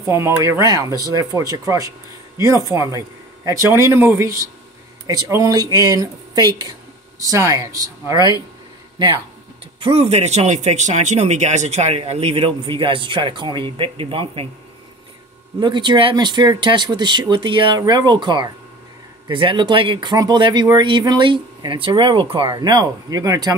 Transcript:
Uniform all the way around. So therefore it should crush uniformly. That's only in the movies. It's only in fake science. All right? Now, to prove that it's only fake science, you know me guys, I leave it open for you guys to try to call me, debunk me. Look at your atmospheric test with the railroad car. Does that look like it crumpled everywhere evenly? And it's a railroad car. No, you're going to tell